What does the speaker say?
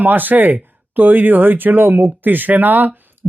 মাসে তৈরি হয়েছিল মুক্তি সেনা।